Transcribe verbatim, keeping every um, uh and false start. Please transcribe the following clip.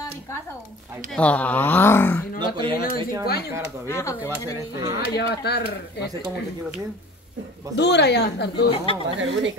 Mi casa. Ah. Y no, no pues terminó en cinco años. Cara todavía porque va a ser este. Ah, ya va a estar. No sé cómo te quiero decir. Va a ser dura ya va a estar dura. No, va a ser única.